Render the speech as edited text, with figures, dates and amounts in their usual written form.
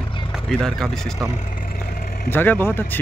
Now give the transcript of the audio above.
इधर का भी सिस्टम, जगह बहुत अच्छी।